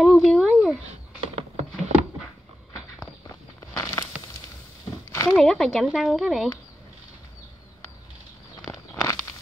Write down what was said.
Dứa nha. Cái này rất là chậm tăng các bạn.